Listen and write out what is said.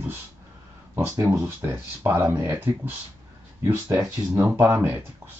Nós temos os testes paramétricos e os testes não paramétricos.